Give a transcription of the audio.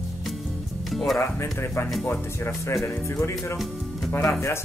Ora, mentre le panne cotte si raffreddano in frigorifero, preparate la